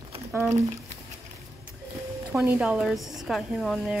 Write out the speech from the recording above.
$20, it's got him on there.